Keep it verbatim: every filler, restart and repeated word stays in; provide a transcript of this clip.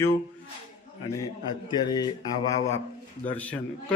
અને અત્યારે આ વાવ આપ દર્શન.